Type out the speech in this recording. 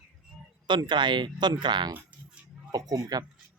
ต้นไกลต้นกลาง ปกคลุมครับ